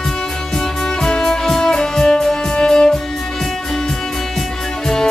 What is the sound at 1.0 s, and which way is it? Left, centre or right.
Music, centre.